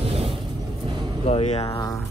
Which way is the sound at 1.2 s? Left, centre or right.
Left.